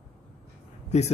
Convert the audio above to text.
This